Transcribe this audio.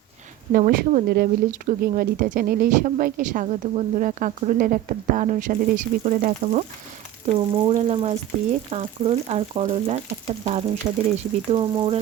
নমস্কার বন্ধুরা, village cooking বাড়িতে চ্যানেলে সবাইকে স্বাগত। বন্ধুরা, কাঁকরোলের একটা দারুণ স্বাদের রেসিপি করে দেখাবো। তো মৌরালা মাছ দিয়ে কাঁকরোল আর করলার একটা দারুণ স্বাদের রেসিপি। তো মৌরালা